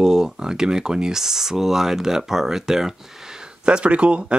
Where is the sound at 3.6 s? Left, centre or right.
Right.